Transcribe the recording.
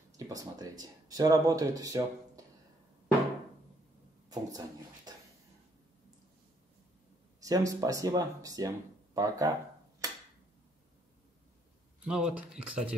И посмотреть. Все работает, все функционирует. Всем спасибо, всем пока. Ну вот, и, кстати,